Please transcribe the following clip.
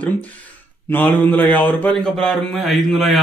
450 రూపాయలు ఇంకా ప్రారంభమై 550.